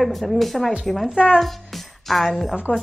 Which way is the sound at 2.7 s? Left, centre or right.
Left.